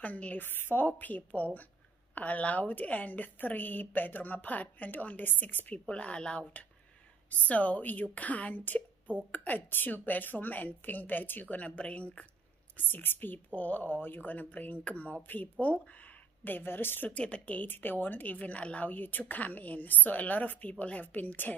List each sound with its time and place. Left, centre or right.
0.0 s a woman's voice: centre